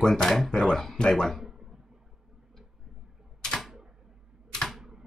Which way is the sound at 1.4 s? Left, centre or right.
Centre.